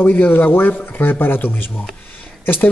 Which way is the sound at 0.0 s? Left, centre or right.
Left.